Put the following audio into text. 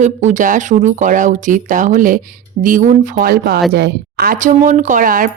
পূজা শুরু করা উচিত, তাহলে দ্বিগুণ ফল পাওয়া যায়। আচমন করার।